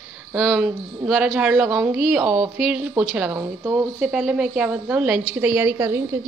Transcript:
दोबारा झाड़ू लगाऊंगी और फिर पोछा लगाऊंगी। तो उससे पहले मैं क्या बताऊँ, लंच की तैयारी कर रही हूँ, क्योंकि।